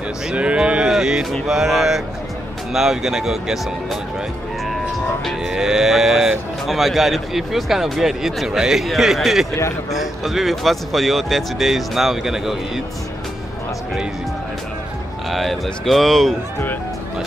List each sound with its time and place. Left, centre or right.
0.3 s speech: centre
0.9 s a sound: centre
1.5 s speech: centre
15.2 s speech: centre